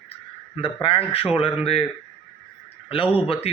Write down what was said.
இந்த prank ஷோலேருந்து love பற்றி.